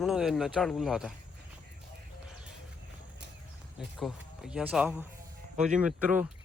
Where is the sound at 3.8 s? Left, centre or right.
Centre.